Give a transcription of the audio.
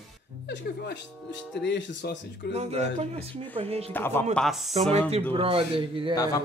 Acho que eu vi uns trechos só assim de curiosidade. Não, Guilherme, pode assumir pra gente. Tava passando. Tamo entre brother, Guilherme. Tava.